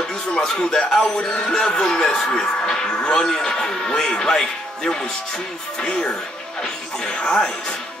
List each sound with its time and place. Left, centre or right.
0.3 s a man's voice: centre
6.6 s music: centre
7.2 s speech: centre